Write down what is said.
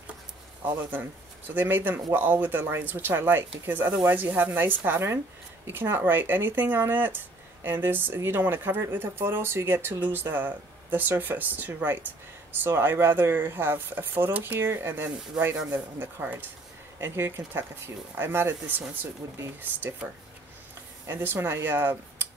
All of them. So they made them all with the lines, which I like, because otherwise you have nice pattern. You cannot write anything on it, and you don't want to cover it with a photo, so you get to lose the surface to write. So I rather have a photo here and then write on the card. And here you can tuck a few. I matted this one so it would be stiffer. And this one I